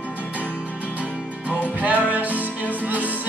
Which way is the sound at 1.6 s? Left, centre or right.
Right.